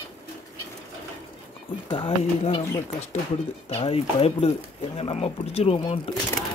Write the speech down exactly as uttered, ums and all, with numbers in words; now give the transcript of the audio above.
தாயெல்லாம் ரொம்ப கஷ்டப்படுது, தாய் பயப்படுது, எங்கே நம்ம பிடிச்சிருவோமோன்ட்டு.